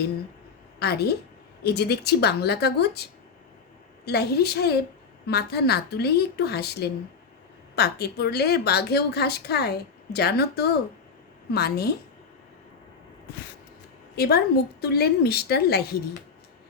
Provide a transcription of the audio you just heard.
আরে, এ যে দেখছি বাংলা কাগজ। লাহিড়ী সাহেব মাথা না তুলেই একটু হাসলেন। পাকে পড়লে বাঘেও ঘাস খায়, জানো তো। মানে? এবার মুখ তুললেন মিস্টার লাহিড়ী।